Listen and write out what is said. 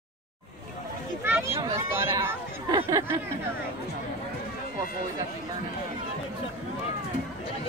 He almost got out. Poor boys have to be burning up.